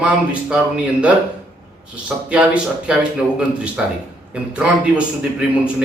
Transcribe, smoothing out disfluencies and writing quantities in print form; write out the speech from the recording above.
તમામ વિસ્તારોની અંદર 27, 28 ને 29 તારીખ એમ 3 દિવસ સુધી પ્રી મોન્સૂન.